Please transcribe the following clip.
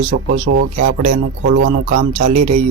શકો છો કે આપણે એનું ખોલવાનું કામ ચાલી રહ્યું.